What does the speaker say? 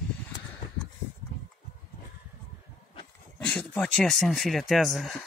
Și după aceea se înfiletează.